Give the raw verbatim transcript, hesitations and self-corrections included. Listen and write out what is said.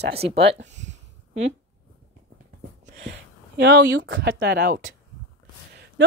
Sassy butt. Hmm? Yo, you cut that out. No.